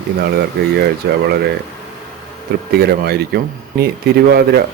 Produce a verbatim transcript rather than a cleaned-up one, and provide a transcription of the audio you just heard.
ഈ നാളുകാർക്ക് ഈ ആഴ്ച വളരെ തൃപ്തികരമായിരിക്കും. ഇനി തിരുവാതിര.